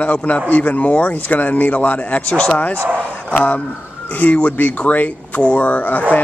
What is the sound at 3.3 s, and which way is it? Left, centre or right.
Speech, left.